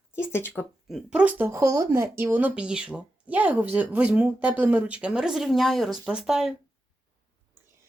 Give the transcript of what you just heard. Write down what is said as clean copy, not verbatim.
Тістечко просто холодне, і воно підійшло. Я його візьму теплими ручками, розрівняю, розпластаю.